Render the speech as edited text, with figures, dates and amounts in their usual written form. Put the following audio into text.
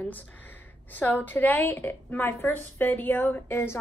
So today, my first video is